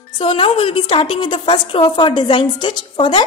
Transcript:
So now we'll be starting with the first row of our design stitch. For that,